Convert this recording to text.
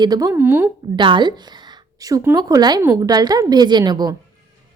দেবো মুগ ডাল। শুকনো খোলায় মুগ ডালটা ভেজে নেব।